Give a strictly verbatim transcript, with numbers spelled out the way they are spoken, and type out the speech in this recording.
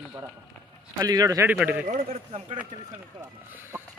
ಅಲ್ಲಿ ಎರಡು ಸೈಡಿಗೆ ನಡೀರಿ. ರೋಡ್ ನಮ್ಮ ಕಡೆ.